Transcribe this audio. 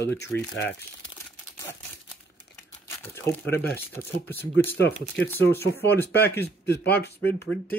Other 3 packs. Let's hope for the best. Let's hope for some good stuff. Let's get so far this box has been pretty.